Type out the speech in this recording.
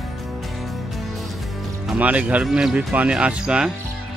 हमारे घर में भी पानी आ चुका है।